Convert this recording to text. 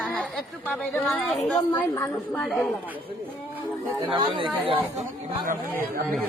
একটু পাবে। মানুষ মারে।